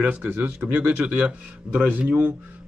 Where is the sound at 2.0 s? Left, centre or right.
Right.